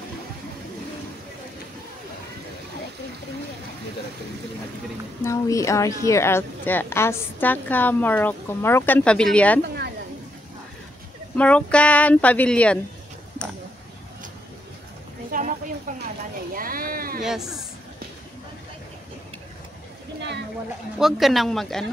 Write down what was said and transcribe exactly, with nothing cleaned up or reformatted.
Now we are here at the Astaka, Morocco. Moroccan Pavilion. Moroccan Pavilion. Kasama ko yung pangalan niya. Yan. Yes. Huwag ka nang mag-ano.